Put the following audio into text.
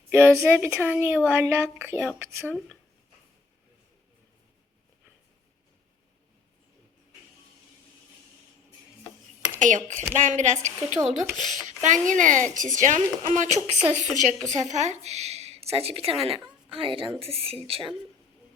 Göze bir tane yuvarlak yaptım. Yok, ben birazcık kötü oldu. Ben yine çizeceğim ama çok kısa sürecek bu sefer. Sadece bir tane ayrıntı sileceğim.